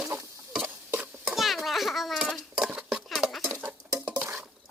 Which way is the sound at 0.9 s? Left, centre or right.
Right.